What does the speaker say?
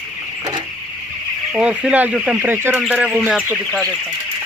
और फ़िलहाल जो टेम्परेचर अंदर है वो मैं आपको दिखा देता हूँ।